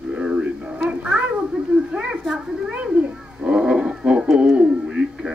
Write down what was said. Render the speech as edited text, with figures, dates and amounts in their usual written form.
Very nice. And I will put some carrots out for the reindeer. Oh, we